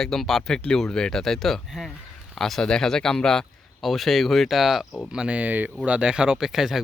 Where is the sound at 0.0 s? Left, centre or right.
Centre.